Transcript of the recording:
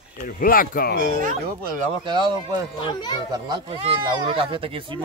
El flaco. Yo pues habíamos quedado pues con el carnal, pues la única fiesta que hicimos.